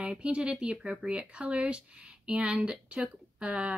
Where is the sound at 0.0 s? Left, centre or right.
Right.